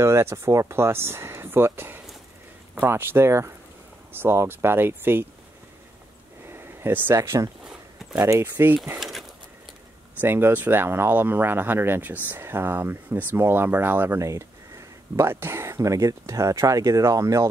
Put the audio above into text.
So that's a 4+ foot crotch there. This log's about 8 feet. This section, about 8 feet. Same goes for that one. All of them around 100 inches. This is more lumber than I'll ever need. But I'm going to try to get it all milled.